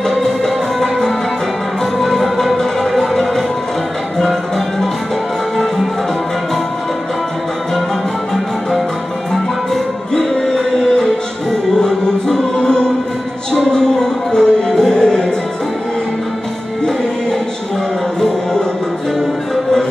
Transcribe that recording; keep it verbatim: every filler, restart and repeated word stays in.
Geç buldum, çabuk kaybettim, hicran oldu.